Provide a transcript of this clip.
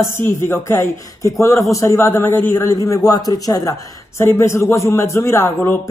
Classifica, ok? Che qualora fosse arrivata magari tra le prime quattro, eccetera, sarebbe stato quasi un mezzo miracolo.